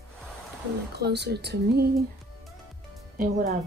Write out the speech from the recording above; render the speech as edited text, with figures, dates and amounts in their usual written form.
Pull it closer to me. And what I've